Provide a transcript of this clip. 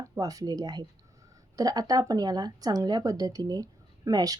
वाफलेल्या आहेत. तर आता आपण याला चांगल्या पद्धतीने मॅश.